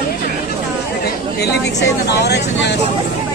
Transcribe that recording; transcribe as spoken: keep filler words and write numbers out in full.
పెళ్లి ఫిక్స్ అయిందని over action చేస్తుంది.